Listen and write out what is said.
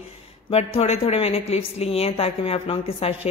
But थोड़े थोड़े मैंने क्लिप्स लिए हैं ताकि मैं आप लोगों के साथ शेयर।